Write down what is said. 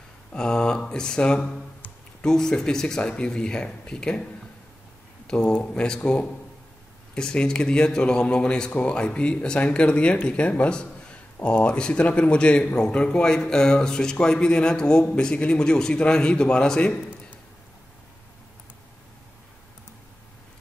इस 256 IP we है, ठीक है। तो मैं इसको इस रेंज के दिया, चलो हम लोगों ने इसको IP assign कर दिया, ठीक है, बस। और इसी तरह फिर मुझे राउटर को स्विच को IP देना है, तो वो बेसिकली मुझे उसी तरह ही दोबारा से।